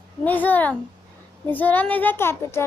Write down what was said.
Mizoram. Mizoram is the capital.